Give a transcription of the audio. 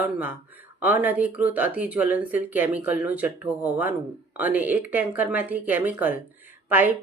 ગોડાઉનમાં અનધિકૃત અતિજ્વલનશીલ કેમિકલનો જથ્થો હોવાનું અને એક ટેન્કરમાંથી કેમિકલ પાઇપ.